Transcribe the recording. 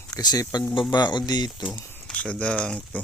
Kasi pagbaba ko dito sa daang to,